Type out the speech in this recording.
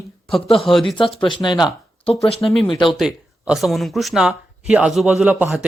फक्त हळदीचाच प्रश्न आहे ना, तो प्रश्न मी मिटवते, असं म्हणून कृष्णा ही आजूबाजूला पाहते.